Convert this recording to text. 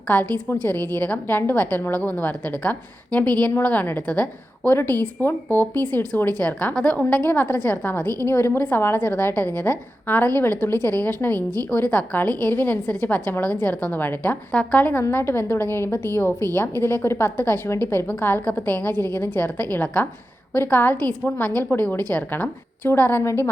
കാൽ ടീസ്പൂൺ ചെറിയ ജീരകം, 2 വറ്റൽമുളകും ഒന്ന് വറുത്തെടുക്കാം. ഞാൻ പിരിയൻ മുളകാണ് എടുത്തത്. 1 teaspoon poppy seeds കൂടി ചേർക്കാം. അത് ഉണ്ടെങ്കിൽ മാത്രം ചേർത്താൽ മതി. ഇനി ഒരു മുറി സവാള ചെറുതായിട്ട് അരിഞ്ഞത്, ആറല്ലി വെളുത്തുള്ളി, ചെറിയ കഷ്ണം ഇഞ്ചി, ഒരു തക്കാളി, എരിവിനനുസരിച്ച് പച്ചമുളകും ചേർത്തൊന്ന് വഴറ്റാം. തക്കാളി നന്നായിട്ട് വെന്തുടങ്ങി കഴിയുമ്പോൾ തീ ഓഫ് ചെയ്യാം. ഇതിലേക്കൊരു 10 കശുവണ്ടി പരിപ്പും കാൽ കപ്പ് തേങ്ങ ചിരകിയതും ചേർത്ത് ഇളക്കാം. ഒരു കാൽ ടീസ്പൂൺ മഞ്ഞൾപ്പൊടി കൂടി ചേർക്കണം. ചൂടാറാൻ വേണ്ടി.